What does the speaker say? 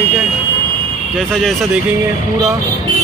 ठीक है, जैसा जैसा देखेंगे पूरा।